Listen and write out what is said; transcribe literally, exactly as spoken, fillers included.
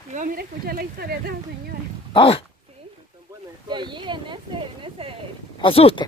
Y vamos a ir a escuchar la historia de esa señora. Ah. Sí. De allí en ese, en ese. Asusta.